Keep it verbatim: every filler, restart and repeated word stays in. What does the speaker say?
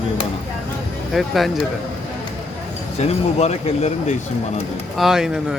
Diyor bana. Evet, bence de. Senin mübarek ellerin değsin bana diyor. Aynen öyle.